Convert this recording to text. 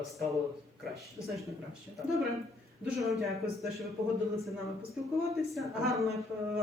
Стало краще. Значно краще. Так. Добре. Дуже вам дякую за те, що ви погодилися з нами поспілкуватися. Гарних.